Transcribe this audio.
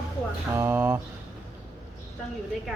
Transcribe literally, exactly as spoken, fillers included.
ครัวค่ะ อ๋อ ต้องอยู่ด้วยกัน